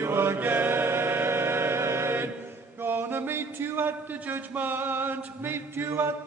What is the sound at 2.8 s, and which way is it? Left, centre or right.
Music, right.